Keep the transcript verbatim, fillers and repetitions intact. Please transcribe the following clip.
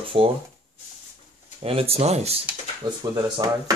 Four, and it's nice. Let's put that aside.